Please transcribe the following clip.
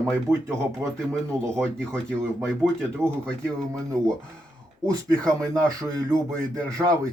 Майбутнього проти минулого. Одні хотіли в майбутнє, другі хотіли в минуло. Успіхами нашої любої держави.